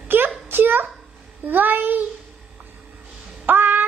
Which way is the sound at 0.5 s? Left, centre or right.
Right.